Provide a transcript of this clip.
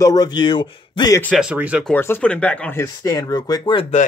The review, the accessories, of course. Let's put him back on his stand real quick. Where the